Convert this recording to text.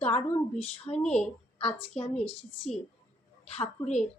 দারুণ বিষয় নিয়ে আজকে আমি এসেছি ঠাকুরের।